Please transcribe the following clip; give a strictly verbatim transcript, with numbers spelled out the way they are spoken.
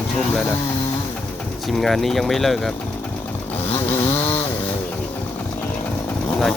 ทุ่มแล้วนะ ทีมงานนี้ยังไม่เลิกครับ น่า